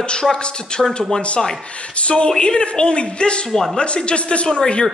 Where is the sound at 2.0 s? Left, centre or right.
Left.